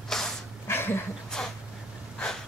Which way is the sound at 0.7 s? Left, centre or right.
Left.